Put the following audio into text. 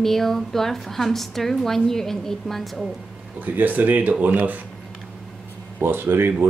Male dwarf hamster, 1 year and 8 months old. Okay, yesterday the owner was very worried.